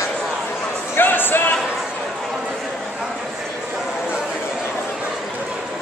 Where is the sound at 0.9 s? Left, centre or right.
Left.